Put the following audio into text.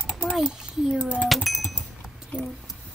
My Hero Guild.